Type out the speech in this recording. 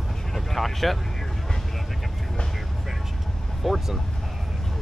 Or Cockshutt. Fordson.